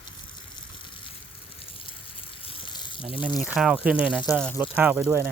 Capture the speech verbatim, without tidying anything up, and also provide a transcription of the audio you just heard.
อันนี้ไม่มีข้าวขึ้นเลยนะ ก็ลดข้าวไปด้วยนะ